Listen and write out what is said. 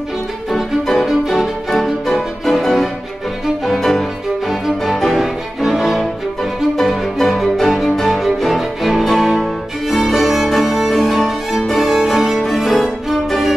(no speech)